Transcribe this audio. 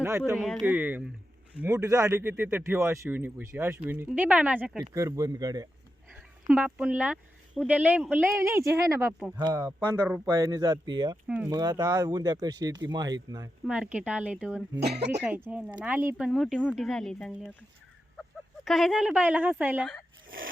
नाही तर मग ते मूठ झाली की तिथे ठेवा अश्विनी पैशी अश्विनी. दे बाळ माझ्याकडे. ते कर बंद गाड्या. बापूंला उद्या लय लय न्यायची आहे ना बापू? हा, 15 रुपयाने जाते या. मग आता आज उद्या कशी आहे ती माहित नाही. मार्केट आलंय तर विकायची आहे ना. आणि आली पण मोठी मोठी झाली चांगली हो का. काय झालं बायला हसायला?